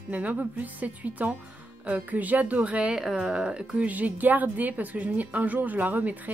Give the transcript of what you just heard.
même un peu plus, 7-8 ans, que j'adorais, que j'ai gardé parce que je me dis un jour je la remettrai.